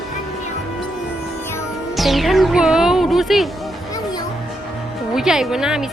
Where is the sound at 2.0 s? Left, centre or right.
Centre.